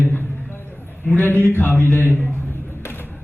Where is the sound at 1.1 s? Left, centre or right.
Left.